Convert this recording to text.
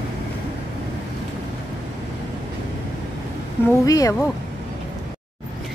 Movie है वो।